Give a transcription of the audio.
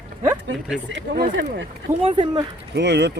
응? 이렇게 들고. 동원샘물. 동원샘물. 이거 이것도.